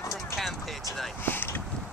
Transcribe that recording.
From camp here today.